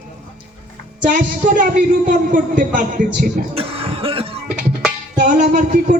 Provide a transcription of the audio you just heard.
চাষ করে আমি রোপণ করতে পারতেছি না, তাহলে আমার কি করতে?